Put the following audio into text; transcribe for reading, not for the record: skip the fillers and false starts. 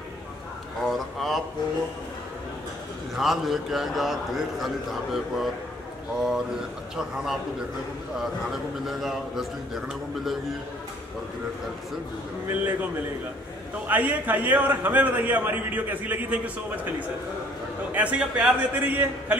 और आपको यहाँ लेके आएगा ग्रेट खली ढाबे पर और अच्छा खाना आपको देखने को, खाने को मिलेगा, रेसलिंग देखने को मिलेगी और ग्रेट खली से मिलने को मिलेगा। तो आइए, खाइए और हमें बताइए हमारी वीडियो कैसी लगी। Thank you so much Khali sir. तो ऐसे ही आप प्यार देते रहिए। खली।